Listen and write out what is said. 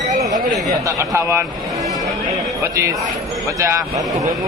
58, 25, 50.